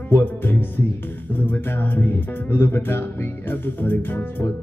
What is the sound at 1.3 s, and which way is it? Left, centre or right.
Speech, left.